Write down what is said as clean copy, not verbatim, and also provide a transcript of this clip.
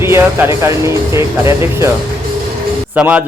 कार्यकारिणीचे कार्याध्यक्ष समाज.